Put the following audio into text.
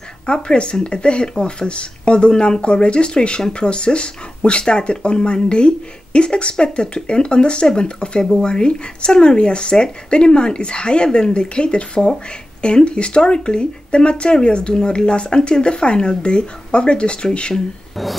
Are present at the head office. Although NAMCOL registration process, which started on Monday, is expected to end on the 7th of February, Samaria said the demand is higher than they catered for, and historically, the materials do not last until the final day of registration.